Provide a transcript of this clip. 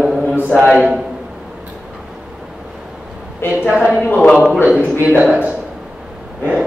Mu musaayi. Ettaka liri we wagula gye tugenda kati.